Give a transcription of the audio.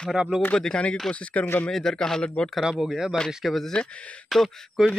और आप लोगों को दिखाने की कोशिश करूंगा मैं, इधर का हालत बहुत ख़राब हो गया है बारिश के वजह से। तो कोई भी।